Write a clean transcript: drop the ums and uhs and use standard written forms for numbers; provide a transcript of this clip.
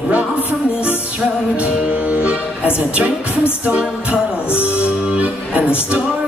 Raw from this road, as I drink from storm puddles, and the story.